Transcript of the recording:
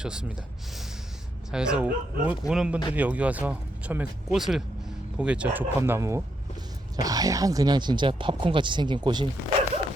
좋습니다. 자, 그래서 오는 분들이 여기 와서 처음에 꽃을 보겠죠. 조팝나무. 자, 하얀 그냥 진짜 팝콘 같이 생긴 꽃이.